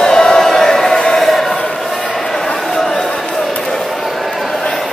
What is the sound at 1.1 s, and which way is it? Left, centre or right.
Chant, centre.